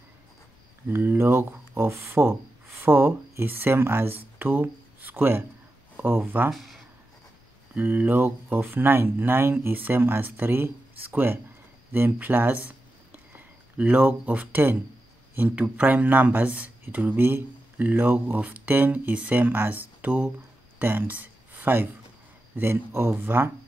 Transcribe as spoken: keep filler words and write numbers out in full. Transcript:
log of four. four is same as two square over log of nine. nine is same as three square, then plus log of ten. Into prime numbers, it will be log of ten is same as two times five, then over.